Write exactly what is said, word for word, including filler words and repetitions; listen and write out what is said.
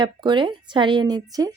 Tap করে ছাড়িয়ে নিচ্ছি।